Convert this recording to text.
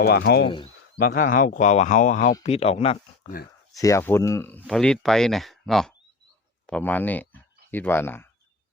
ว่าเฮา บางครั้งเฮากลัวว่าเฮาปิดออกนัก เสียผลผลิตไปเนี่ยเนาะ ประมาณนี้ คิดว่านะ